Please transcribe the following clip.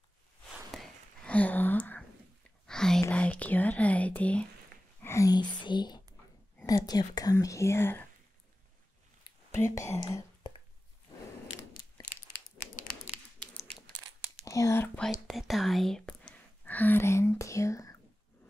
Oh, I like you already. I see that you've come here prepared. You are quite the type, aren't you?